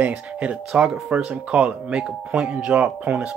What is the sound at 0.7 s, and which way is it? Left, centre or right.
Speech, centre.